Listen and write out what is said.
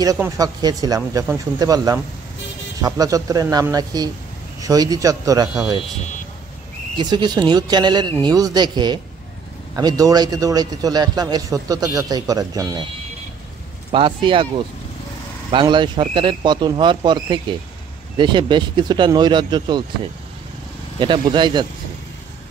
রকম শখ খেয়েছিলাম যখন শুনতে পারলাম শাপলা চত্বরের নাম নাকি শহীদি চত্বর রাখা হয়েছে। কিছু কিছু নিউজ চ্যানেলের নিউজ দেখে আমি দৌড়াইতে দৌড়াইতে চলে আসলাম এর সত্যতা যাচাই করার জন্যে। 5ই আগস্ট বাংলাদেশ সরকারের পতন হওয়ার পর থেকে দেশে বেশ কিছুটা নৈরাজ্য চলছে, এটা বোঝাই যাচ্ছে।